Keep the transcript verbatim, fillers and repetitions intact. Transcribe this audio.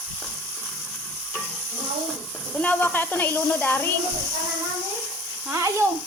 Tunawa kay ato na ilunod ari. Ha, ayaw.